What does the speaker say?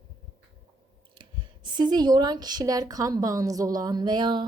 Sizi yoran kişiler kan bağınız olan veya